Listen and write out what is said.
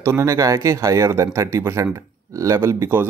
तो उन्होंने कहा है कि higher than 30% level because